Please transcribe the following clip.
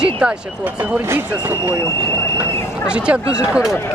Жіть далі, хлопці, гордіться собою. Життя дуже коротке.